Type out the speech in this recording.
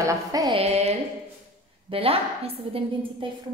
La fel. Bela, hai să vedem dinții tăi frumoși.